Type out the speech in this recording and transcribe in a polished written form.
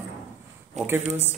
Okay viewers.